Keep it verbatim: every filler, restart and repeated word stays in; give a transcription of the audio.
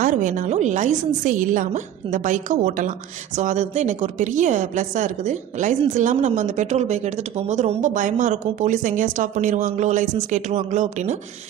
யார் வேணாலும் லைசன்ஸே இல்லாமல் இந்த பைக்கை ஓட்டலாம். ஸோ அது வந்து எனக்கு ஒரு பெரிய ப்ளஸ்ஸாக இருக்குது. லைசன்ஸ் இல்லாமல் நம்ம அந்த பெட்ரோல் பைக் எடுத்துகிட்டு போகும்போது ரொம்ப பயமாக இருக்கும், போலீஸ் எங்கேயா ஸ்டாப் பண்ணிடுவாங்களோ, லைசன்ஸ் கேட்டுருவாங்களோ அப்படின்னு.